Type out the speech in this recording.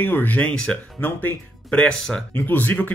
Urgência, não tem pressa. Inclusive, eu queria